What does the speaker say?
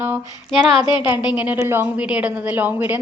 ഞാൻ ആദ്യമായിട്ടാണ് ഇങ്ങനെ ഒരു ലോങ് വീഡിയോ ഇടുന്നത്. Long video.